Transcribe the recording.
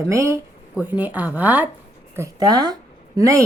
તમે કોઈને આ વાત કહેતા નહીં.